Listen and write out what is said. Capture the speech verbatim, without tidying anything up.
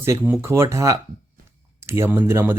एक मुखवटा या मंदिरामध्ये.